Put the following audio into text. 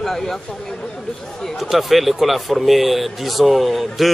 A eu à former beaucoup d'officiers. Tout à fait, l'école a formé, disons, deux.